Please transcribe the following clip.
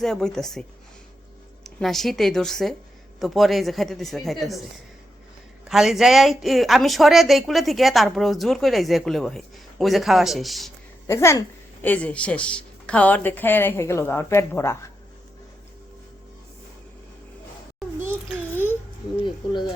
বইতাছে না, শীতেই ধরছে তো, পরে এই যে খাইতে দিছে, খাইতেছে। খালি যাই আমি সরে দেই কুলে থেকে, তারপরে জোর করে যে কুলে বহে। ওই যে খাওয়া শেষ, দেখছেন? এই যে শেষ খাওয়ার দেখাই রেখে গেল, আমার পেট ভরা।